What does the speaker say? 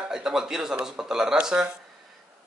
Ahí estamos al tiro, saludos para toda la raza.